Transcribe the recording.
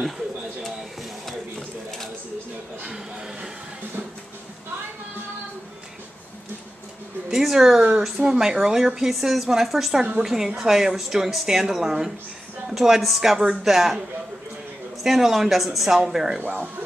These are some of my earlier pieces. When I first started working in clay, I was doing standalone until I discovered that standalone doesn't sell very well.